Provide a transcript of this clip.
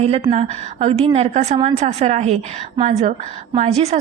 पाहिलं ना, अगदी नरकासमान सासर आहे माझं. माझी सासू.